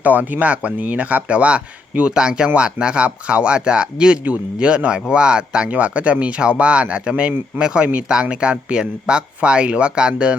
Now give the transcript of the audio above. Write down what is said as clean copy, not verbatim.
ตอนที่มากกว่านี้นะครับ แต่ว่าอยู่ต่างจังหวัดนะครับ เขาอาจจะยืดหยุ่นเยอะหน่อยเพราะว่าต่างจังหวัดก็จะมีชาวบ้าน อาจจะไม่ค่อยมีตังในการเปลี่ยนปลั๊กไฟ หรือว่าการเดิน